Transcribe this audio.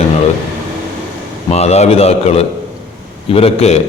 മാതാപിതാക്കൾ, ഇവരൊക്കെ.